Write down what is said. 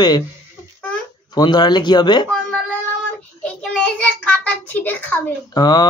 Phone ধরালে কি হবে? Phone ধরালে আমার এখানে এসে কাটা ছিঁড়ে খাবে।